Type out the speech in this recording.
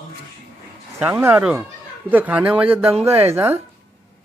सांग ना अरो, तू तर खाण्यामध्ये दंग आहेस. हा.